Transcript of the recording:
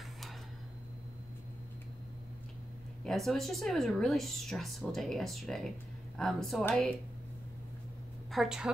Yeah, so it was a really stressful day yesterday. So I partook.